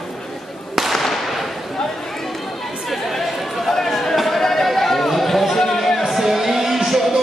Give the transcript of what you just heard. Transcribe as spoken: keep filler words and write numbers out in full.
La troisième et dernière série, Jordan.